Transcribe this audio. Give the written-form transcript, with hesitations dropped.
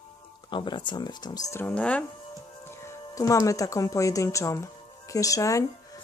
Obracamy w tą stronę. Tu mamy taką pojedynczą kieszeń.